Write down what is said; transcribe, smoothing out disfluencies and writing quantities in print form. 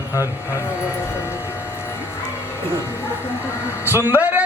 सुंदर.